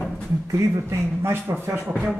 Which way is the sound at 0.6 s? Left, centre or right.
Right.